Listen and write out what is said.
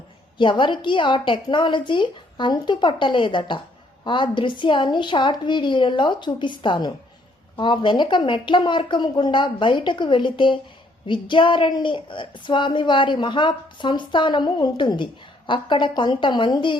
ఎవరికీ ఆ టెక్నాలజీ అంతుపట్టలేదట. ఆ దృశ్యాన్ని షార్ట్ వీడియోలో చూపిస్తాను. ఆ వెనక మెట్ల మార్గము గుండా బయటకు వెళితే విద్యారణ్య స్వామివారి మహా సంస్థానము ఉంటుంది. అక్కడ కొంతమంది.